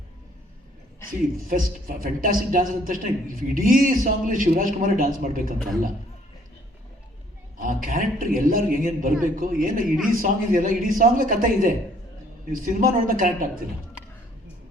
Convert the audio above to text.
C, first fantastic dance ಅಂದ ತಕ್ಷಣ ಇಡೀ ಸಾಂಗ್ಲಿ ಶಿವರಾಜ್ ಕುಮಾರ್ ಡ್ಯಾನ್ಸ್ ಮಾಡ್ಬೇಕಂತಲ್ಲ. ಆ ಕ್ಯಾರೆಕ್ಟರ್ ಎಲ್ಲರಿಗೂ ಹೆಂಗೇನು ಬರಬೇಕು, ಏನು ಇಡೀ ಸಾಂಗ್ ಇದೆಯಲ್ಲ, ಇಡೀ ಸಾಂಗ್ಲೇ ಕತೆ ಇದೆ. ನೀವು ಸಿನಿಮಾ ನೋಡಿದಾಗ ಕನೆಕ್ಟ್ ಆಗ್ತೀರ.